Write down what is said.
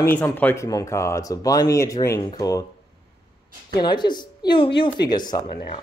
Me some Pokémon cards, or buy me a drink, or, you know, just, you'll figure something out.